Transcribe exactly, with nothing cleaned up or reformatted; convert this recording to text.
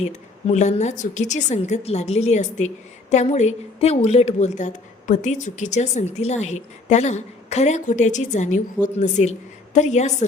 मुलांना चुकीची संगत लागलेली असते, त्यामुळे ते उलट बोलतात. पती चुकीच्या संगतीला आहे, त्याला खऱ्या खोट्याची जाणीव होत नसेल तर या.